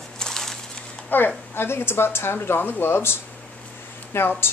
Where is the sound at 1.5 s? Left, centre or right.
Left.